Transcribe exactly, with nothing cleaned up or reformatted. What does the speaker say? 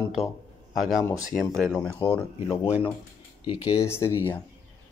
Hagamos siempre lo mejor y lo bueno, y que este día.